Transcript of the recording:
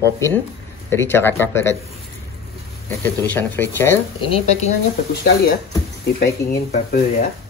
Popin dari Jakarta Barat. Ada tulisan fragile. Ini packingannya bagus sekali ya, di packingin bubble ya.